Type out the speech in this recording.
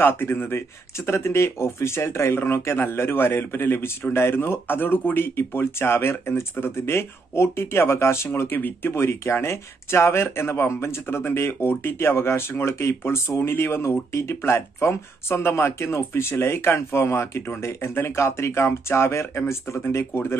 കാത്തിരുന്നത്. ചിത്രത്തിന്റെ ഒഫീഷ്യൽ ട്രെയിലറിനൊക്കെ നല്ലൊരു വരവേൽപ്പിന് ലഭിച്ചിട്ടുണ്ടായിരുന്നു. അതോടുകൂടി ഇപ്പോൾ ചാവേർ എന്ന ചിത്രത്തിന്റെ OTT അവകാശങ്ങളൊക്കെ വിറ്റുപോയിരിക്കുകയാണ്. ചാവേർ എന്ന വമ്പൻ ചിത്രത്തിന്റെ OTT അവകാശങ്ങളൊക്കെ ഇപ്പോൾ സോണി ലിവ് എന്ന OTT platform സ്വന്തമാക്കിയെന്ന് ഒഫീഷ്യലായി കൺഫേം ആക്കിയിട്ടുണ്ട്. എന്തായാലും കാത്തിരിക്കാം ചാവേർ എന്ന ചിത്രത്തിന്റെ കൂടുതൽ.